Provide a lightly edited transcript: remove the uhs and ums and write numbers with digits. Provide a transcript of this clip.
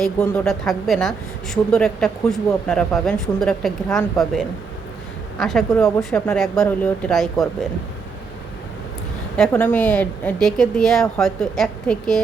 এই গন্ধটা থাকবে না, সুন্দর একটা খুশবু আপনারা পাবেন, সুন্দর একটা ঘ্রাণ পাবেন। আশা করি অবশ্যই আপনারা একবার হলেও ট্রাই করবেন। এখন আমি ডেকে দিয়ে হয়তো 1 থেকে